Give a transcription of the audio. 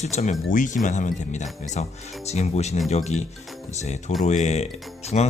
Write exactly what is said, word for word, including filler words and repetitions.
실점에 모이기만 하면 됩니다. 그래서 지금 보시는 여기 이제 도로의 중앙.